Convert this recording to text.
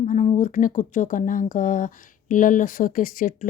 మనం ఊరికనే కూర్చోకన్నా ఇంకా ఇళ్ళల్లో షోకేస్ చెట్లు.